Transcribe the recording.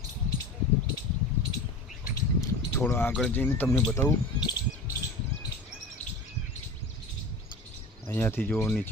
થોડો આગળ જઈને તમને બતાવું. અહીંયાથી જો નીચે.